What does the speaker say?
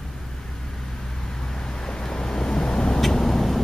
(no speech)